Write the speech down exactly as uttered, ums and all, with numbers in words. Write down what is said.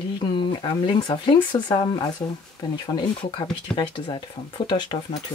Liegen ähm, links auf links zusammen. Also wenn ich von innen gucke, habe ich die rechte Seite vom Futterstoff natürlich.